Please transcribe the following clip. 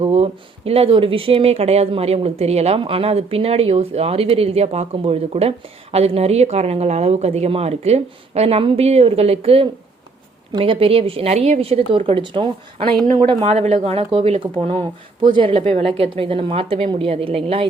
இல்லை அது ஒரு விஷயமே கிடையாது மாதிரி உங்களுக்கு தெரியலாம். ஆனால் அது பின்னாடி அறிவியல் ரீதியாக பார்க்கும்பொழுது கூட அதுக்கு நிறைய காரணங்கள் அளவுக்கு அதிகமாக இருக்குது. அதை நம்பியவர்களுக்கு மிகப்பெரிய விஷயம், நிறைய விஷயத்தை தோற்கடிச்சிட்டோம். ஆனால் இன்னும் கூட மாதவிலக்கு ஆனால் கோவிலுக்கு போகணும், பூஜை அறையில் போய் விளக்கேற்றணும், இதை நம்ம மாற்றவே முடியாது இல்லைங்களா?